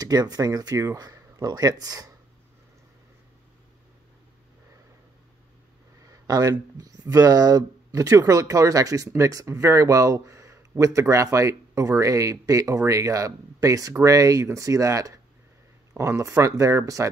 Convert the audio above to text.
to give things a few little hits. And the two acrylic colors actually mix very well with the graphite over a base gray. You can see that on the front there beside.